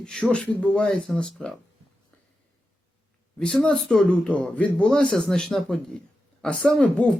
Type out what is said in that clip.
Що ж відбувається насправді? 18 лютого відбулася значна подія, а саме був